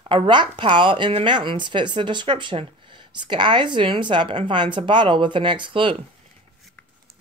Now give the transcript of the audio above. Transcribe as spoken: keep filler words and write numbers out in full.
A rock pile in the mountains fits the description. Sky zooms up and finds a bottle with the next clue.